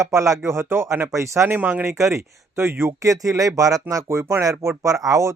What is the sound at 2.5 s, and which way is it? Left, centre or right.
Speech, right.